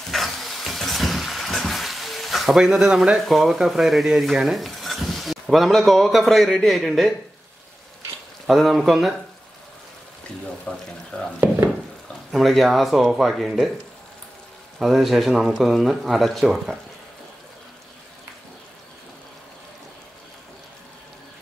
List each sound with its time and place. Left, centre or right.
0.1 s a sound: centre
3.2 s speech: centre
8.5 s speech: centre
10.7 s speech: left
12.3 s speech: centre
14.8 s speech: centre